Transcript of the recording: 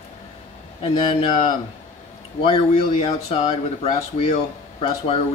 And then wire wheel the outside with a brass wire.